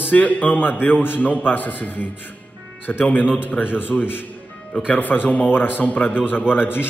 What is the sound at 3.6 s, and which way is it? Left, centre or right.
Speech, left.